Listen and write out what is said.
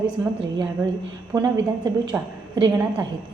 मंत्री यावेळी पुन्हा विधानसभेच्या रिंगणात आहेत.